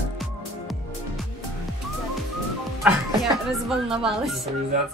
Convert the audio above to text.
Я разволновалась. Импровизация.